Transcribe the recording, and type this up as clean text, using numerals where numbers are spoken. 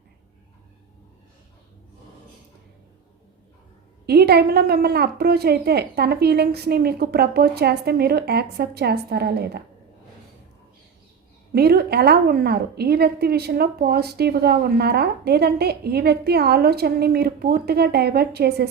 ఈ టైంలో మిమ్మల్ని అప్రోచ్ అయితే తన ఫీలింగ్స్ని మీకు ప్రపోజ్ చేస్తే మీరు యాక్సెప్ట్ చేస్తారా లేదా? మీరు ఎలా ఉన్నారు? ఈ వ్యక్తి విషయంలో పాజిటివ్గా ఉన్నారా, లేదంటే ఈ వ్యక్తి ఆలోచనని మీరు పూర్తిగా డైవర్ట్ చేసేసారా?